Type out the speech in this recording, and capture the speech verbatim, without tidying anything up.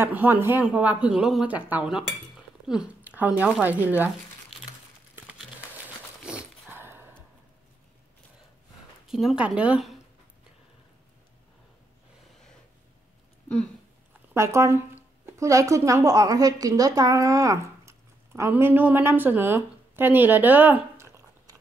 บฮ้อนแห้งเพราะว่าพึ่งลงมาจากเตาเนาะ อืมข้าวเหนียวข่อยที่เหลือ กินน้ำกันเด้อ อืม ไปก่อน ผู้ใดคิดหยังบ่ออกก็เฮ็ดกินเด้อจ้า เอาเมนูมานำเสนอแค่นี้แหละเด้อ